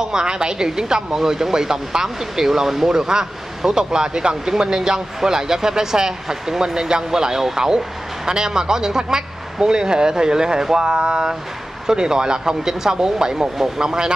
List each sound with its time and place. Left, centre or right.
0.0 s speech: right